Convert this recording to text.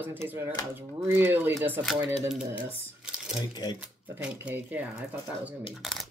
Going to taste better. I was really disappointed in this. Paint cake. The paint cake, yeah. I thought that was going to be